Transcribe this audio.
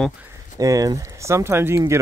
And sometimes you can get